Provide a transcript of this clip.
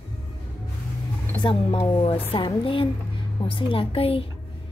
Dòng màu xám đen, màu xanh lá cây.